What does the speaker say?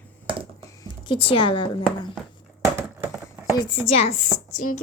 Küçüğü alalım hemen. Yırtacağız. Çünkü